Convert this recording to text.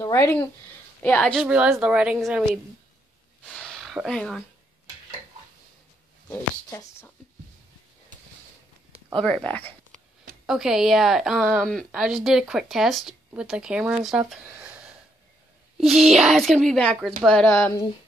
The writing, yeah, I just realized the writing is gonna be, hang on. Let me just test something. I'll be right back. Okay, yeah, I just did a quick test with the camera and stuff. Yeah, it's gonna be backwards, but.